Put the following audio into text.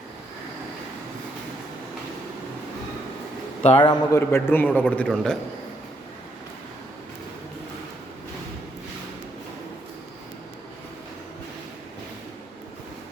താഴെ നമുക്കൊരു ബെഡ്റൂം ഇവിടെ കൊടുത്തിട്ടുണ്ട്.